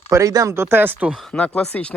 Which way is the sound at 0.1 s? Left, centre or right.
Right.